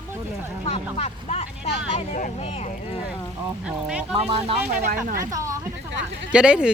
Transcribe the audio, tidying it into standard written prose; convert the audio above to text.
ปรับได้แตะได้เลยของแม่ โอ้โห มา มาน้องไวๆหน่อย หน้าจอให้มันสว่าง จะได้ถือ